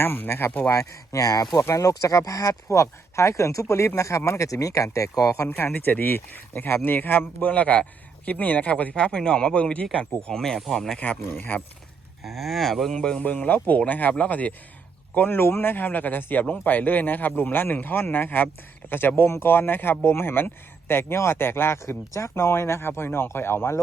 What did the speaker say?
ำนะครับ เพราะว่าหญ้าพวกนรกจักรพรรดิพวกท้ายเขื่อนซุปเปอร์ลิฟนะครับ มันก็จะมีการแตกกอค่อนข้างที่จะดีนะครับ นี่ครับเบิ่งแล้วก็คลิปนี้นะครับก็สิพาพี่น้องมาเบิ่งวิธีการปลูกของแม่พร้อมนะครับนี่ครับ เบิ่งเบิ่งเบิ่งแล้วปลูกนะครับ แล้วก็สิ ก้นหลุมนะครับ แล้วก็จะเสียบลงไปเลยนะครับหลุมละ1ท่อนนะครับ แล้วก็จะบ่มก่อนนะครับบ่มให้มันแตกยอดแตกรากขึ้นจักหน้อยนะครับพี่น้องค่อยเอามาล